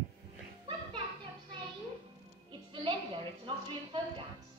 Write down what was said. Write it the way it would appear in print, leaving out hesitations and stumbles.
What's that they're playing? It's the Ländler. It's an Austrian folk dance.